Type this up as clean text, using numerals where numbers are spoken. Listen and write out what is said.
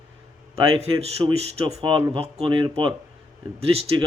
তায়েফের সুমিষ্ট ফল ভক্ষণের পর দৃষ্টি।